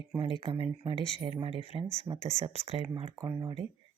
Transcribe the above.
ಮಾಡಿ, ಕಮೆಂಟ್ ಮಾಡಿ, ಶೇರ್ ಮಾಡಿ ಫ್ರೆಂಡ್ಸ್. ಮತ್ತು ಸಬ್ಸ್ಕ್ರೈಬ್ ಮಾಡ್ಕೊಂಡು ನೋಡಿ.